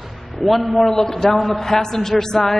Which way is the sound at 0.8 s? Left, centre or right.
Centre.